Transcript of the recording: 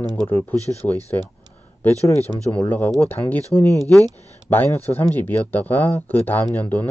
거를 보실 수가 있어요. 매출액이 점점 올라가고 당기 순이익이 마이너스 32였다가 그 다음 연도는